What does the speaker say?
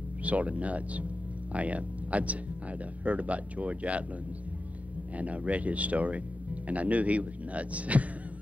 Sort of nuts. I'd heard about George Atlin, and I read his story, and I knew he was nuts.